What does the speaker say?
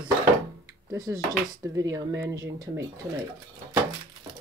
This is just the video I'm managing to make tonight.